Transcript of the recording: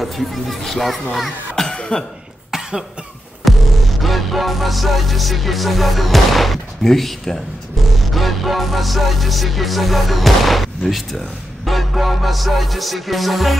Typen, die nicht geschlafen haben. Nüchtern. Nüchtern.